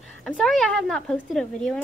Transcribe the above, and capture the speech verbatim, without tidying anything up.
I'm sorry I have not posted a video in